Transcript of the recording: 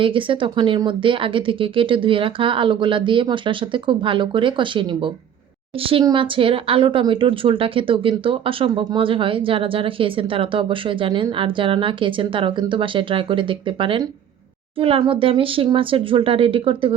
গেছে, তখন এর মধ্যে আগে থেকে কেটে ধুয়ে রাখা আলুগুলা দিয়ে মশলার সাথে খুব ভালো করে কষিয়ে নিব। শিং মাছের আলু টমেটোর ঝোলটা খেতেও কিন্তু অসম্ভব মজা হয়। যারা যারা খেয়েছেন তারা তো অবশ্যই জানেন, আর যারা না খেয়েছেন তারাও কিন্তু বাসায় ট্রাই করে দেখতে পারেন। চুলার মধ্যে আমি শিং মাছের ঝোলটা রেডি করতে।